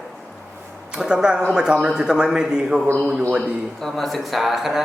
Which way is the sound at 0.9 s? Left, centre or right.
Centre.